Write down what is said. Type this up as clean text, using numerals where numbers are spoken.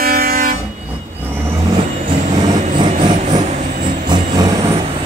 (no speech)